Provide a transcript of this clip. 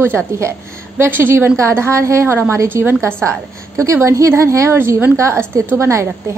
हो जाती है। वृक्ष जीवन का आधार है और हमारे जीवन का सार, क्योंकि वन ही धन है और जीवन का अस्तित्व बनाए रखते हैं।